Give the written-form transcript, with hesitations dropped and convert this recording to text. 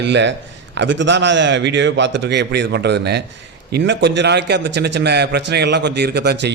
இல்லை. அதுக்கு தான் நான் வீடியோவே பார்த்துட்ருக்கேன் எப்படி இது பண்ணுறதுன்னு. இன்னும் கொஞ்ச நாளைக்கு அந்த சின்ன சின்ன பிரச்சனைகள்லாம் கொஞ்சம் இருக்கத்தான் செய்யும்.